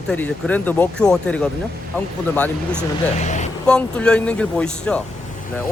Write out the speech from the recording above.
호텔이 이제 그랜드 머큐어 호텔이거든요. 한국 분들 많이 묵으시는데 뻥 뚫려 있는 길 보이시죠? 네.